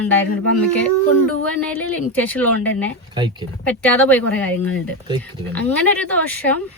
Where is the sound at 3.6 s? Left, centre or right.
Centre.